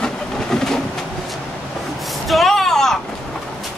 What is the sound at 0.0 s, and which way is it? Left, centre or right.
Vehicle, centre.